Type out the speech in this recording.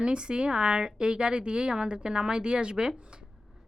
নিছি, আর এই গাড়ি দিয়েই আমাদেরকে নামাই দিয়ে আসবে।